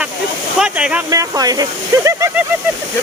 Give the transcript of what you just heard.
พอใจครับแม่ข่อย